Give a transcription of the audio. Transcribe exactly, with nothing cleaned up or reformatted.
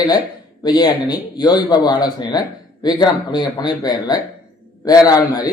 விஜய் ஆண்டனி யோகி பாபு ஆலோசனையில் விக்ரம் அப்படிங்கிற புனை பெயரில் வேற ஆள் மாதிரி.